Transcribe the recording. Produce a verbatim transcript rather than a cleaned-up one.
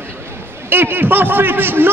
It profits.